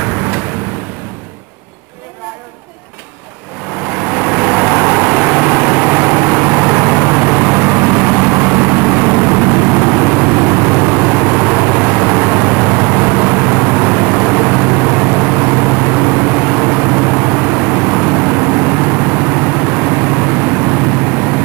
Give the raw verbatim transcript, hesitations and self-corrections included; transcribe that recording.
(no speech)